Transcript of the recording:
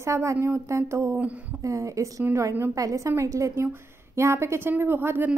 साहब आने होते हैं तो इसलिए ड्राइंग रूम पहले समेट लेती हूँ। यहाँ पे किचन भी बहुत गंदा।